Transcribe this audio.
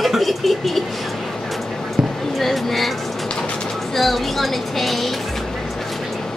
That's nasty. So we gonna taste.